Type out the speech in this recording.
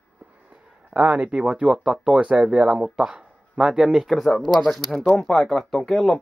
Äänipiuhat juottaa toiseen vielä, mutta mä en tiedä mihinkä laitanko mä sen ton paikalle, ton kellon.